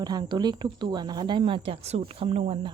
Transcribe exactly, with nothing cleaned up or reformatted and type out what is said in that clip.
ทางตัวเลขทุกตัวนะคะ ได้มาจากสูตรคำนวณนะคะ